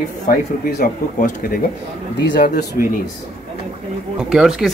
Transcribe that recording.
5 rupees आपको cost करेगा। These are the souvenirs. Okay, और इसके।